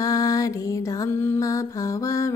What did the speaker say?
Dhamma Power.